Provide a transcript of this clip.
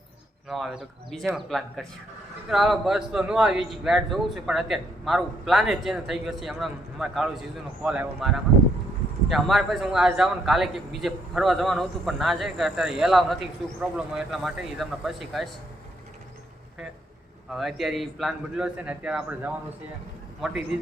ન આવે તો બીજામાં પ્લાન કરશું. મિત્રો, હાલો, બસ તો ન આવી, હજી વેટ જોવું છે, પણ અત્યારે મારું પ્લાન જ ચેન્જ થઈ ગયો છે. હમણાં અમારા કાળુ જીજુનો કોલ આવ્યો મારામાં કે અમારે પાસે હું આજ જવાનું, કાલે કે બીજે ફરવા જવાનું હતું, પણ ના જાય કે અત્યારે એલાવ નથી, શું પ્રોબ્લેમ હોય એટલા માટે એ તમને પછી કહીશ. હવે અત્યારે એ પ્લાન બદલ્યો છે ને અત્યારે આપણે જવાનું છે મોટી દીદી.